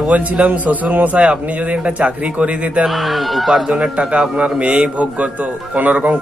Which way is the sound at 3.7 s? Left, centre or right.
Centre.